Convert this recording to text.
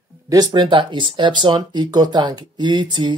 This printer is Epson EcoTank ET